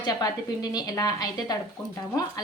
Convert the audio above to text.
చపాతీ పిండిని ఎలా అయితే తడుపుకుంటామో.